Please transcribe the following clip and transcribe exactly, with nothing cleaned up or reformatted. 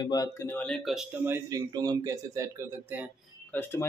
बात करने वाले हैं कस्टमाइज रिंगटोन हम कैसे सेट कर सकते हैं। कस्टमाइज।